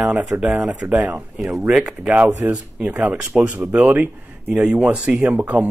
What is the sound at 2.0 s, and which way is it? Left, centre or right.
Speech, right.